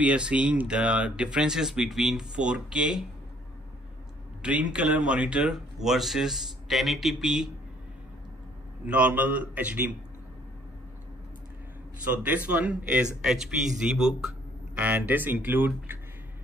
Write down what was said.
We are seeing the differences between 4K DreamColor monitor versus 1080p normal HD. So this one is HP ZBook and this include